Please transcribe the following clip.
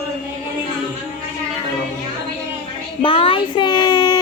Bye friends.